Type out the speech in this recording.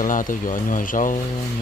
Là tôi vô nhoi rau.